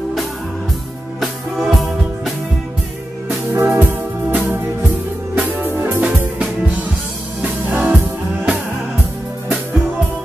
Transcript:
(no speech)